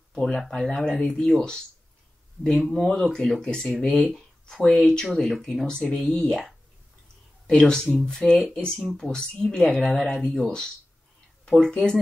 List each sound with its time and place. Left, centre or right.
0.1 s speech: centre